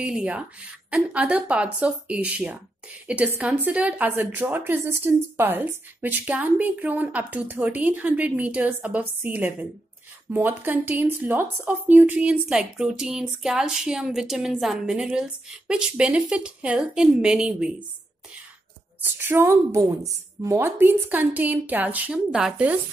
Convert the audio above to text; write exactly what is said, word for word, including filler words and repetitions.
Australia and other parts of Asia. It is considered as a drought-resistant pulse which can be grown up to thirteen hundred meters above sea level. Moth contains lots of nutrients like proteins, calcium, vitamins and minerals which benefit health in many ways. Strong bones. Moth beans contain calcium, that is